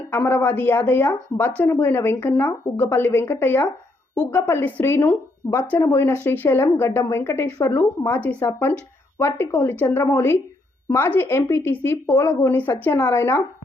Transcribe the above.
అమరవాది యాదయ్య, బచ్చనబోయిన వెంకన్న, ఉగ్గపల్లి వెంకటయ్య, ఉగ్గపల్లి శ్రీను, బచ్చనబోయిన శ్రీశైలం, గడ్డం వెంకటేశ్వర్లు, మాజీ సర్పంచ్ వట్టికోలి చంద్రమౌళి, మాజీ ఎంపీటీసీ పోలగోని సత్యనారాయణ,